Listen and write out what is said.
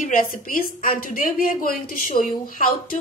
Recipes, and today we are going to show you how to